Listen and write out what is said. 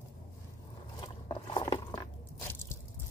(no speech)